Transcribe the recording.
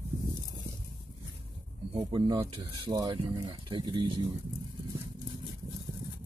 I'm hoping not to slide. I'm gonna take it easy.